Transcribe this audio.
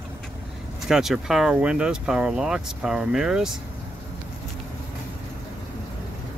It's got your power windows, power locks, power mirrors.